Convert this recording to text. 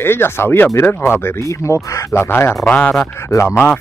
Ella sabía, mira el raterismo, la talla rara, la mafia.